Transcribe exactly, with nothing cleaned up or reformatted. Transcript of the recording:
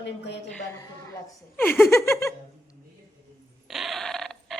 એમ કહીએ તો બાનું ખોટું લાગશે.